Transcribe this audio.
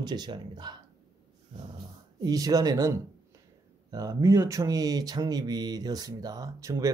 번째 시간입니다. 이 시간에는 민주노총이 창립이 되었습니다.